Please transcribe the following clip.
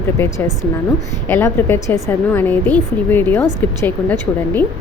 Prepare చేస్తున్నాను. ఎలా prepare చేశాను అనేది full video skip చేయకుండా చూడండి.